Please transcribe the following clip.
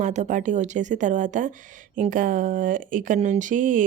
మాతో పాటు వచ్చేసి తర్వాత ఇంకా ఇక్కడ నుంచి.